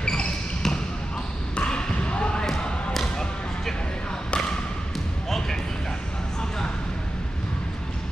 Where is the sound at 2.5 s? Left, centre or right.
Left.